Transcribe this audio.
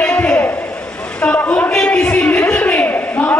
थे तो उनके किसी मित्र ने।